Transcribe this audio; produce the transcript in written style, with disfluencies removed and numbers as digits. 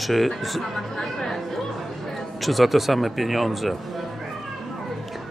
Czy za te same pieniądze.